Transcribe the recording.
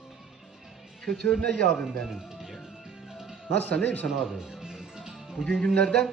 Kötü örnek abim benim. Niye? Nasılsın, neyim sen abi? Bugün günlerden?